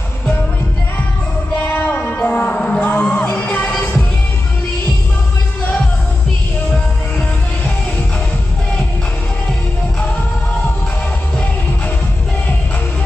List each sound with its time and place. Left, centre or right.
1.6 s music: left
2.8 s music: left